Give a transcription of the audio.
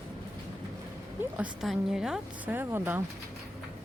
І останній ряд — це вода.